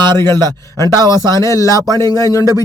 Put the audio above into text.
ആറുകളുടെ. എന്നിട്ട് അവസാനം എല്ലാ പണിയും കഴിഞ്ഞുകൊണ്ട്.